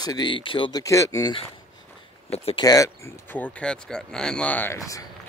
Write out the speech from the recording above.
City killed the kitten, but the poor cat's got 9 lives.